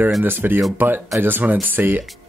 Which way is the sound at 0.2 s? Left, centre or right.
Right.